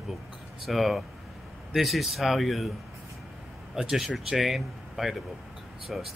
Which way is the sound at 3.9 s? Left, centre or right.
Centre.